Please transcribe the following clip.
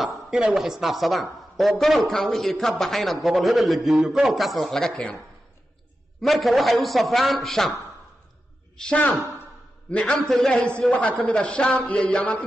Inay wax isdhaafsadaan oo gobolkan wixii ka baxayna gobol hebel la geeyo, gobolkaasna wax laga keeno. Marka waxay u safraan Shaam. Shaam nicamta Ilaahay siiye waxaa ka mid ah Shaam iyo Yaman.